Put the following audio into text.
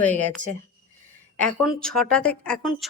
হয়ে গেছে। এখন 6টা থেকে, এখন।